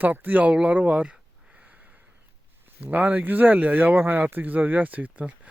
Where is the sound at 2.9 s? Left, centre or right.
Right.